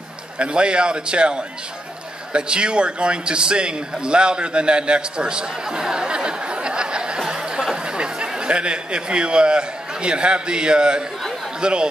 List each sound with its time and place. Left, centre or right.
0.4 s a man's voice: right
7.2 s a man's voice: centre